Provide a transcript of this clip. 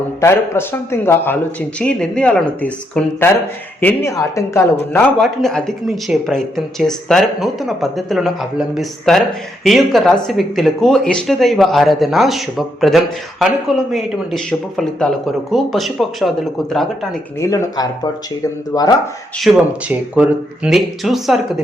ఉంటారు. ప్రశాంతంగా ఆలోచించి నిర్ణయాలను తీసుకుంటారు. ఎన్ని ఆటంకాలు ఉన్నా వాటిని అధిగమించే ప్రయత్నం చేస్తారు. నూతన పద్ధతులను అవలంబిస్తారు. ఈ యొక్క రాశి వ్యక్తులకు ఇష్టదైవ ఆరాధన శుభప్రదం. అనుకూలమైనటువంటి శుభ ఫలితాల కొరకు పశుపక్షాదులకు త్రాగటానికి నీళ్లను ఏర్పాటు చేయడం ద్వారా శుభం చేకూరుతుంది. చూస్తారు కదా.